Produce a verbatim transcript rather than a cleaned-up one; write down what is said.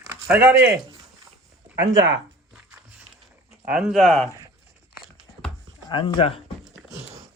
갈갈이 앉아. 앉아. 앉아.